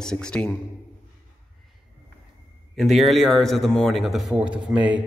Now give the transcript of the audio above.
16. In the early hours of the morning of the 4th of May,